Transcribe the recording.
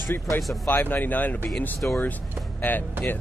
Street price of $5.99. It'll be in stores at